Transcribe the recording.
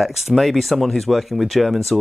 Maybe someone who's working with German